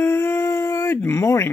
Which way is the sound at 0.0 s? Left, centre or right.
Left.